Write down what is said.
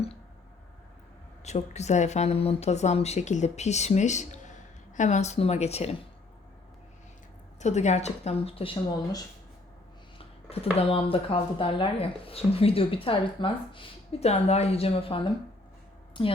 Çok güzel efendim, muntazam bir şekilde pişmiş. Hemen sunuma geçelim. Tadı gerçekten muhteşem olmuş. Tadı damağımda kaldı derler ya. Şimdi video biter bitmez bir tane daha yiyeceğim efendim.